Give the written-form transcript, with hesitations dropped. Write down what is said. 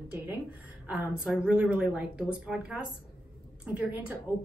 Dating. So I really, really like those podcasts. If you're into